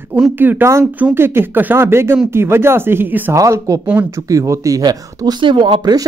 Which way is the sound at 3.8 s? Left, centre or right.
Right.